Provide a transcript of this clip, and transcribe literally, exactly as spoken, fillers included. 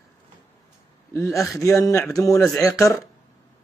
الأخ ديالنا عبد المولى زعيقر.